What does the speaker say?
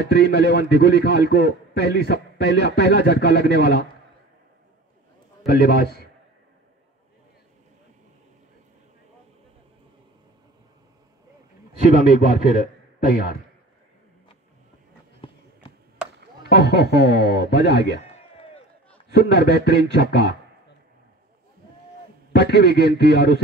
Dream 11 दिगोली खाल को पहला झटका लगने वाला बल्लेबाज। शिवम एक बार फिर तैयार। ओहो, मजा आ गया, सुंदर बेहतरीन छक्का, पटकी हुई गेंद थी और उसे।